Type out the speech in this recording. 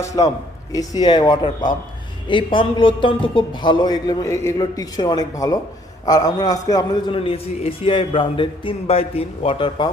আসলাম ACI water pump. এই পাম্পগুলো অত্যন্ত খুব ভালো, এগুলো টিকসই অনেক ভালো। আর আমরা আজকে আপনাদের জন্য নিয়েছি এসিআই ব্র্যান্ডের 3x3 water pump.